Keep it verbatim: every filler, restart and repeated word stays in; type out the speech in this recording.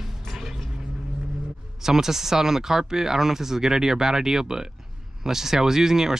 So I'm gonna test this out on the carpet. I don't know if this is a good idea or bad idea, but let's just say I was using it or